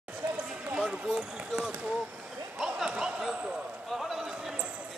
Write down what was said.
Faz o gol, porque eu sou.